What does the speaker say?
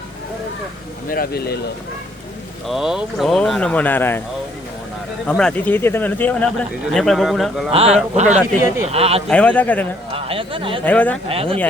मेरा भी ले लो. ઓમ. ઓમ નમો નારાયણ. ઓમ નમો નારાયણ. હમણાં તિથિ હતી, તમે નથી આવ્યા ને? આપણે નેપાળ બાપુના કોટડા તિથિ આવ્યા હતા કે તમે? આવ્યા હતા ને? આવ્યા હતા? હું.